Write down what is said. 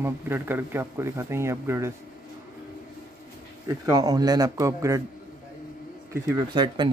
हम अपग्रेड करके आपको दिखाते हैं। ये अपग्रेड है इसका ऑनलाइन आपको अपग्रेड किसी वेबसाइट पर।